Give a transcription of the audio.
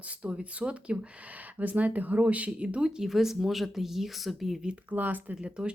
100%, ви знаєте, гроші йдуть, і ви зможете їх собі відкласти для того,